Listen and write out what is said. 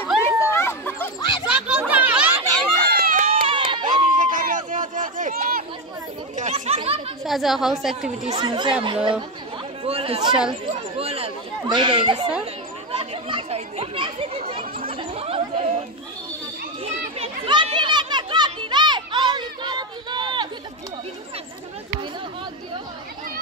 आज हाउस एक्टिभिटिजमा चाहिँ हाम्रो फुटसल भइरहेको छ।